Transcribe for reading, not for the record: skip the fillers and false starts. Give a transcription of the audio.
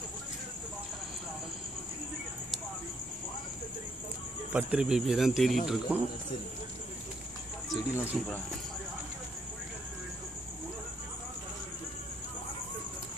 Birthday பேபியை தான் தேடிக்கிட்டு இருக்கோம். செடியெல்லாம் சூப்பராக.